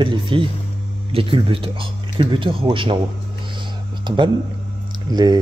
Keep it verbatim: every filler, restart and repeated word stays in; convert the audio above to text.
اللي فيه les culbuteurs. ال culbuteur هو شنو؟ قبل.